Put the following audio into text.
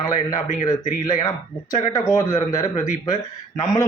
என்ன அப்படிங்கிறது தெரியல. ஏன்னா உச்சக்கட்ட கோவத்தில் இருந்தார் பிரதீப். நம்மளும்.